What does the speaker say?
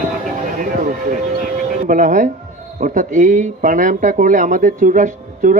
বলা হয়। অর্থাৎ এই প্রাণায়ামটা করলে আমাদের 84।